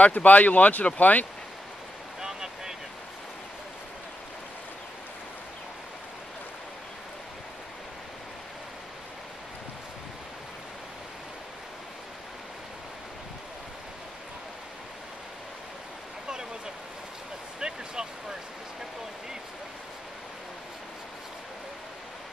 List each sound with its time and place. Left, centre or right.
0.0 s speech: left
2.2 s vehicle: centre
17.6 s a sound: centre